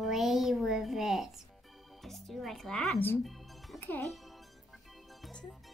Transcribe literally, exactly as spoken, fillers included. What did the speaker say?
Play with it. Just do like that? Mm-hmm. Okay.